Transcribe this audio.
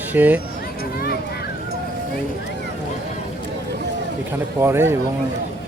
সে এখানে পড়ে এবং।